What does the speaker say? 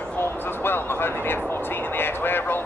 Forms as well, not only the F-14 in the air-to-air role.